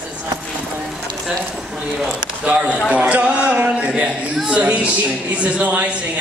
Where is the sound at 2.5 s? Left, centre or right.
Right.